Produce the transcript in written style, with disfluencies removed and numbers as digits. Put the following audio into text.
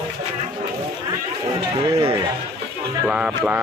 โอเค ปลาปลา